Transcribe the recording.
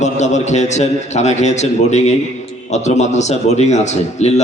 খাবার দাবার খেয়েছেন, খানা খেয়েছেন বোর্ডিংয়ে, অত্র মাদ্রাসায় বোর্ডিং আছে। লিল্লাহ।